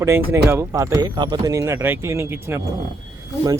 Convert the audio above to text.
ఇప్పుడు వేయించినాయి కావు, పాతవి. కాకపోతే నిన్న డ్రై క్లీనింగ్ ఇచ్చినప్పుడు మంచి.